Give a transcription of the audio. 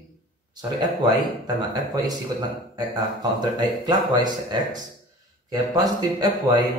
Sorry, Fy, tama, Fy is ikot ng clockwise sa X. Kaya positive Fy.